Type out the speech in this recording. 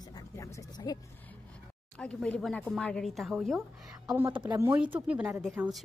राम्रो छ, यस्तो छ है। अघि मैले बनाएको मार्गरिता हो यो। अब म तपाईँलाई मोहितो पनि बनाएर देखाउँछु।